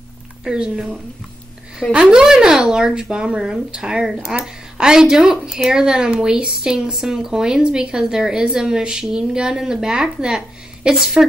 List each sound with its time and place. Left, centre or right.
0.4 s speech: centre